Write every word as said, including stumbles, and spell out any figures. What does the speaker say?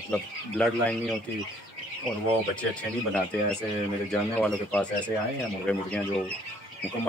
मतलब blood line नहीं होती और वो बच्चे अच्छे नहीं बनाते हैं। ऐसे मेरे जानने वालों के पास ऐसे आए हैं मुर्गे मुर्गियाँ जो मुकम्मल।